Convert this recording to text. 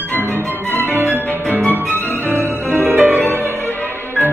(no speech)